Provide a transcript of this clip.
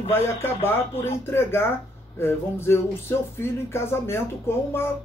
Vai acabar por entregar, vamos dizer, o seu filho em casamento com uma